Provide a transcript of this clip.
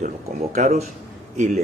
De los convocados y